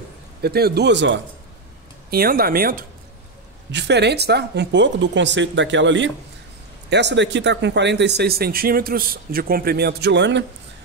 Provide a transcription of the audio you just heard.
Eu tenho duas, ó, em andamento, diferentes, tá? Um pouco do conceito daquela ali. Essa daqui tá com 46 centímetros de comprimento de lâmina.